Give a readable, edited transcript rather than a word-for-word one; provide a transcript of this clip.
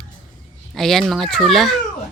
Ayan mga chula.